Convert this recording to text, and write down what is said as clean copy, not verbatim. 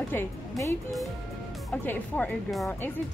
Okay, maybe, okay, for a girl, is it